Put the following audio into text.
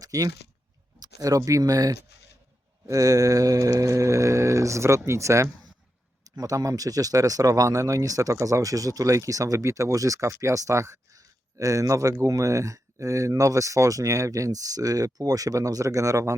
Robimy zwrotnicę, bo tam mam przecież te resorowane, no i niestety okazało się, że tulejki są wybite, łożyska w piastach, nowe gumy, nowe sworznie, więc półosie będą zregenerowane.